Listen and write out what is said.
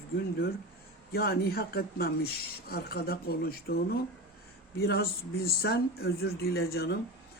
Gündür. Yani hak etmemiş arkada konuştuğunu. Biraz bilsen özür dile canım.